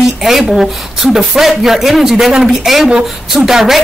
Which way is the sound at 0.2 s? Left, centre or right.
Centre.